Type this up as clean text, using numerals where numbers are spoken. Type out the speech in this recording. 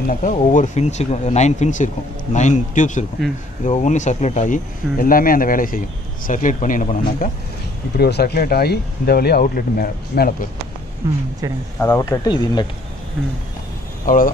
என்னக்கா ஒவ்வொரு ஃபின்ஸுக்கும் 9 ஃபின்ஸ் இருக்கும், 9 டியூப்ஸ் இருக்கும். இது ஒவ்வொன்றும் சர்க்குலேட் ஆகி எல்லாமே அந்த வேலையை செய்யும். சர்க்குலேட் பண்ணி என்ன பண்ணணும்னாக்கா இப்படி ஒரு சர்க்குலேட் ஆகி இந்த வழியாக அவுட்லெட் மேலே போயிடும். சரிங்க. அது அவுட்லெட்டு, இது இன்லெட். அவ்வளோதான்.